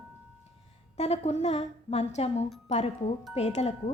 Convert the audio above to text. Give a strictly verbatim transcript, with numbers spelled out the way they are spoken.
తనకున్న మంచము, పరుపు పేదలకు.